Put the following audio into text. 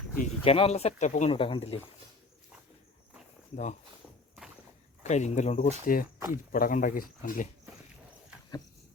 ഇരിക്കാൻ നല്ല സെറ്റപ്പ് ഒക്കെ ഉണ്ട് കണ്ടില്ലേ. ഇതാ കരിങ്കല്ലുകൊണ്ട് കുറച്ച് ഇരിപ്പടൊക്കെ ഉണ്ടാക്കി കണ്ടില്ലേ.